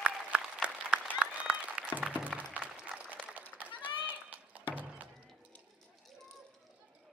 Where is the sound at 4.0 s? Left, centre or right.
Right.